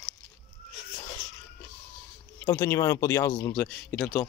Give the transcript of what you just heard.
Tamte nie mają podjazdu, tamte jeden to.